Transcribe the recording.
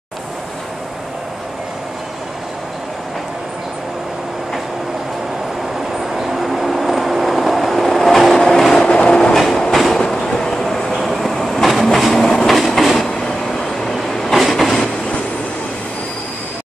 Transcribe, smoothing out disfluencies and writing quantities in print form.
(no speech)